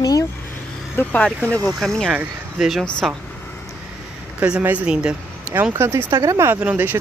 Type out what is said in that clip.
Caminho do parque onde eu vou caminhar. Vejam só. Coisa mais linda. É um canto instagramável, não deixa.